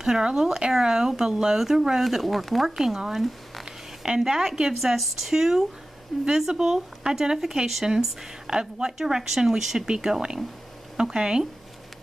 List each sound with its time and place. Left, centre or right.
0.0 s speech: centre